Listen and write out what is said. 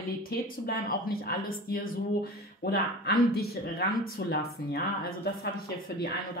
Zu bleiben, auch nicht alles dir so oder an dich ranzulassen, ja. Also das habe ich hier für die ein oder